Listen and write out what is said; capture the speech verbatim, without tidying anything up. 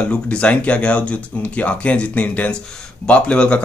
Look design किया गया है और जो उनकी आंखें हैं जितनी इंटेंस, बाप लेवल का।